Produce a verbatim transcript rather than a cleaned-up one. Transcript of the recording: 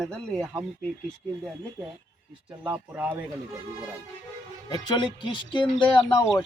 ದಲ್ಲಿ ಹಂಪಿ ಕಿಷ್ಕಿಂದೆ ಅನ್ನಲಿಕ್ಕೆ ಇಷ್ಟೆಲ್ಲ ಪುರಾವೆಗಳಿದೆ ಈ ಊರಲ್ಲಿ. ಆ್ಯಕ್ಚುಲಿ ಕಿಷ್ಕಿಂದೆ ಅನ್ನೋ.